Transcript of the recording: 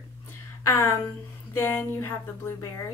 Then you have the blueberry.